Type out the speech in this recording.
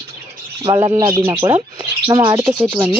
வளரல அப்படின்னா கூட நம்ம அடுத்த செட் வந்து.